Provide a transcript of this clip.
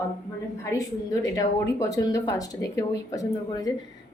মানে ভারী সুন্দর। এটা ওরই পছন্দ, ফার্স্ট দেখে ওই পছন্দ করেছে।